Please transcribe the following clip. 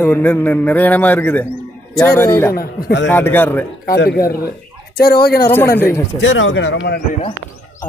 ஒரு நிறையமா இருக்குது. காட்டுக்காரரு. காட்டுக்காரரு. சரி ஓகேண்ணா, ரொம்ப நன்றி. சரி ஓகேண்ணா, ரொம்ப நன்றிண்ணா.